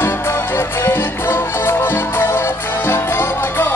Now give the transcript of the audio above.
Oh my God.